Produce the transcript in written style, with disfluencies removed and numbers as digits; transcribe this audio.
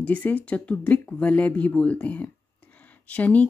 जिसे चतुर्दिक वलय भी बोलते हैं। शनि।